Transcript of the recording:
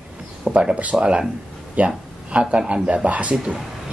kepada persoalan yang akan Anda bahas itu.